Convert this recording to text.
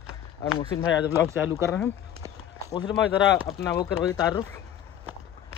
और मोहसिन भाई आज ब्लॉग चालू कर रहे हैं। मोहसिन भाई ज़रा अपना वो करवाइए तारुफ।